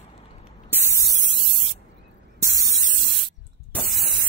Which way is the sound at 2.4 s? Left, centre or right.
Centre.